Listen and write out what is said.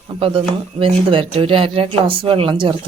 അപ്പോൾ അതൊന്ന് വെന്ത് വരട്ടെ. ഒരു അര ഗ്ലാസ് വെള്ളം ചേർത്ത്.